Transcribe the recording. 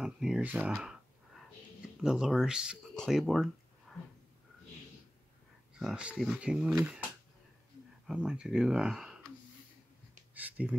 Here's Dolores Claiborne. It's a Stephen King movie. I might do a Stephen